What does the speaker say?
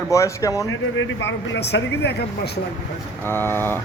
বয়স কেমন? এটা রেডি 12 প্লাস সারি কেজি, এক আধ মাস লাগবে হয়তো।